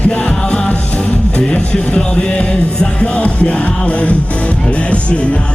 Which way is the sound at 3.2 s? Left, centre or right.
Left.